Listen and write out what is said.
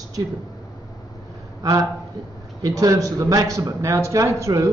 Stupid. In terms of the maximum. Now it's going through.